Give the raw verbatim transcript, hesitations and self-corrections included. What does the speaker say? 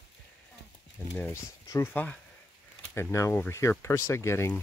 And there's Trufa. And now over here, Persa getting